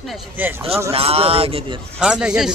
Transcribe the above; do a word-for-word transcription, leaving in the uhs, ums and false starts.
شفنا اكادير.